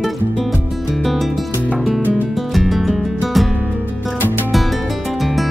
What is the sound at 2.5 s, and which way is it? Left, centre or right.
Music, centre.